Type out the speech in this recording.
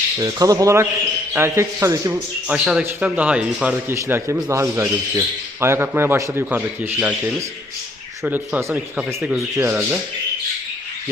Kalıp olarak erkek tabii ki bu aşağıdaki çiftten daha iyi. Yukarıdaki yeşil erkeğimiz daha güzel gözüküyor. Ayak atmaya başladı yukarıdaki yeşil erkeğimiz. Şöyle tutarsam iki kafeste gözüküyor herhalde.